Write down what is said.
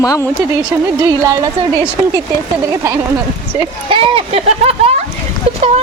মা মুছে রেশনের ডিলাররা সব রেশন নিতে এসছে, এদেরকে তাই মনে হচ্ছে।